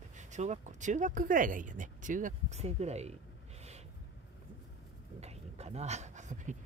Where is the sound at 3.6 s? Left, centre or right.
Right.